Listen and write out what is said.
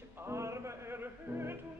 Arme erhöht.